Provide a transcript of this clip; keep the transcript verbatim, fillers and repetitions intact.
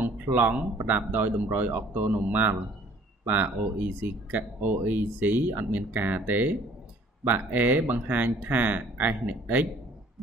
ប្លង់ប្រដាប់ដោយតម្រុយអុកតូណូម៉ាល់ បាទ O E C O E C អត់មានការទេ។ បាទ A បង្ហាញថា S នៃ X។